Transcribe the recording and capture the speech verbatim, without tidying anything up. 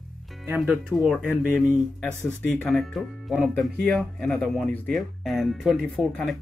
M dot two or N V M E S S D connector, one of them here, another one is there, and twenty-four connector.